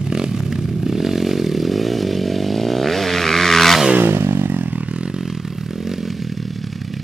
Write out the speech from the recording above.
(no speech)